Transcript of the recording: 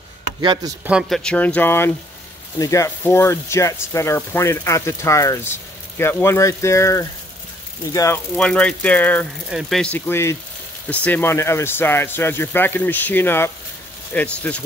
You got this pump that turns on, and you got four jets that are pointed at the tires. You got one right there, you got one right there, and basically the same on the other side. So as you're backing the machine up, it's this